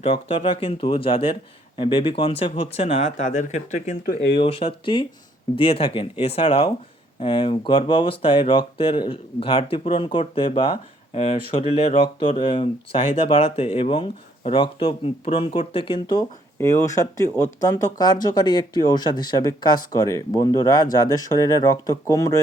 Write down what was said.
ডক্টররা কিন্তু যাদের baby concept হচ্ছে না তাদের ক্ষেত্রে কিন্তু এই ঔষধটি দিয়ে থাকেন। এছাড়াও গর্ভাবস্থায় রক্তের ঘাটতি পূরণ করতে বা শরীরে রক্তর চাহিদা বাড়াতে এবং রক্ত পূরণ করতে কিন্তু এই ঔষধটি অত্যন্ত কার্যকারী একটি ঔষধ হিসাবে কাজ করে। বন্ধুরা, যাদের শরীরে রক্ত কম রয়েছে।